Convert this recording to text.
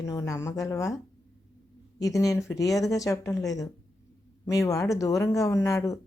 నువ్వు నమ్మగలవా? ఇది నేను ఫిర్యాదుగా చెప్పటం లేదు. మీ వాడు దూరంగా ఉన్నాడు.